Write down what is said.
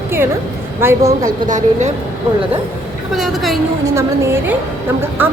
ഒക്കെയാണ് വൈഭവം കൽപ്പതാരുവിന് ഉള്ളത്. അപ്പോൾ അത് കഴിഞ്ഞു. ഇനി നമ്മൾ നേരെ നമുക്ക്